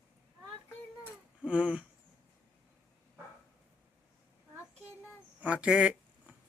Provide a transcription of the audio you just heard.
Akin na. Akin na. Okay.